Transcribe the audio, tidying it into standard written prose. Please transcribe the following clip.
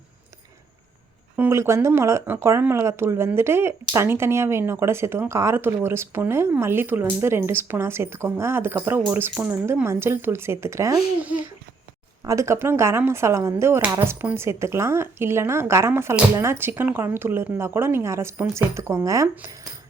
உங்களுக்கு வந்து குழம்பு மிளகாத்தூள் வந்துட்டு தனித்தனியாக வேணுன்னா கூட சேர்த்துக்கோங்க. காரத்தூள் 1 ஸ்பூனு, மல்லித்தூள் வந்து 2 ஸ்பூனாக சேர்த்துக்கோங்க. அதுக்கப்புறம் 1 ஸ்பூன் வந்து மஞ்சள் தூள் சேர்த்துக்கிறேன். அதுக்கப்புறம் கரம் மசாலா வந்து ஒரு அரை ஸ்பூன் சேர்த்துக்கலாம். இல்லைனா கரம் மசாலா இல்லைனா சிக்கன் குழம்பு தூள் இருந்தால் கூட நீங்கள் அரை ஸ்பூன் சேர்த்துக்கோங்க.